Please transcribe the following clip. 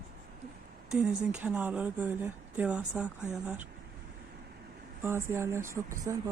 Denizin kenarları böyle devasa kayalar. Bazı yerler çok güzel.